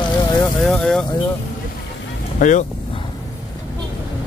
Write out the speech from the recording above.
Ayo, ayo, ayo, ayo, ayo. Ayo.